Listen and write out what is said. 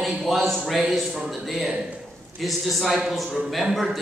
He was raised from the dead, his disciples remembered.